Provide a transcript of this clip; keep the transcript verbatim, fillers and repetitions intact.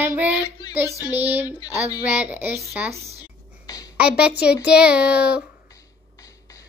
Remember this meme of red is sus? I bet you do.